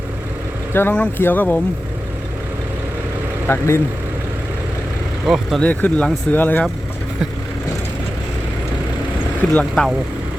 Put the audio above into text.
เจ้าน้องน้ำเขียวครับผม ตักดิน โอ้ตอนนี้ขึ้นหลังเสือเลยครับ ขึ้นหลังเต่า